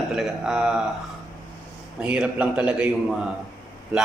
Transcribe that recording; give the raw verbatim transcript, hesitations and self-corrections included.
Talaga, ah, mahirap lang talaga yung uh,